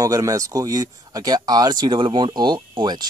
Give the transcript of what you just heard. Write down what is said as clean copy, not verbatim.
अगर मैं इसको, ये क्या R C double bond O O H।